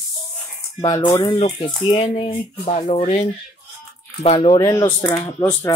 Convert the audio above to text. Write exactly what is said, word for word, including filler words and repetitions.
Valoren lo que tienen, valoren, valoren los, tra- los trabajos.